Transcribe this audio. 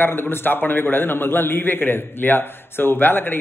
காரணத்துக்கு கொண்டு ஸ்டாப் பண்ணவே கூடாது. நமக்குலாம் லீவே கிடையாது இல்லையா? ஸோ வேலை கிடை.